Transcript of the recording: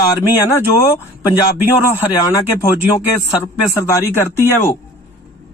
Army है ना, जो पंजाबियों और हरियाणा के फौजियों के सर पे सरदारी करती है वो।